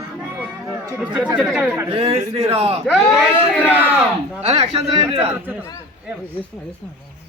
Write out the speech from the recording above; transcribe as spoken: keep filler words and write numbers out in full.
జై శ్రీరామ్. అరే అక్షంతలు.